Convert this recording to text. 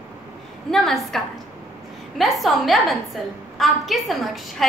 नमस्कार, मैं सौम्या बंसल आपके समक्ष।